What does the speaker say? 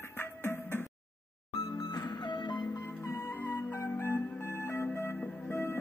(no speech)